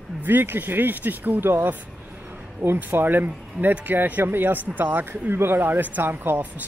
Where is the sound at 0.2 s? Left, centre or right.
Right.